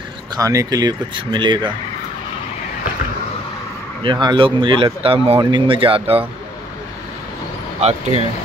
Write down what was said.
खाने के लिए कुछ मिलेगा। यहाँ लोग मुझे लगता है मॉर्निंग में ज़्यादा आते हैं।